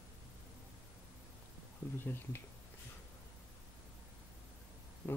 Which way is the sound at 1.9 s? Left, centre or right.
Left.